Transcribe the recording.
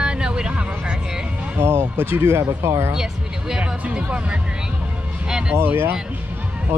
No, we don't have a car here. Oh, but you do have a car, huh? Yes, we do. We have a 54 Mercury and a C10. Oh, yeah? Oh,